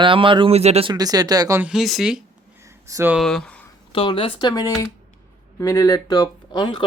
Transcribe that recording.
আমার রুমে যেটা চলতেছে এটা এখন হিসি। সো তো let's mini mini laptop on.